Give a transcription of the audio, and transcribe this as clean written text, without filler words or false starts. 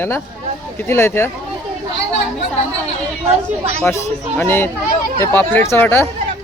है ना? कितीला आहेत ह्या? 500. आणि हे पापलेटचा वाटा?